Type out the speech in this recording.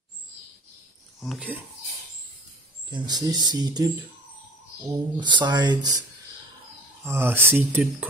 Okay, you can see seated, all sides are seated.